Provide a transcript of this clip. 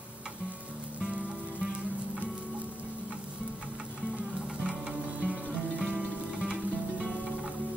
(no speech)